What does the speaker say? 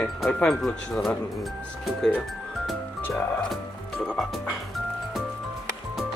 Alpine blotch라는 skink예요. 자, 들어가봐.